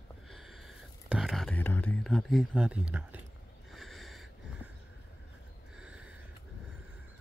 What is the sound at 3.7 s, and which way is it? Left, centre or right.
Sniff, centre.